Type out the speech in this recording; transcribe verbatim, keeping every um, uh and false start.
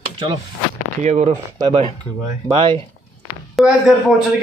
चलो ठीक है Gaurav, bye bye. Okay bye bye. तो घर पहुंचने।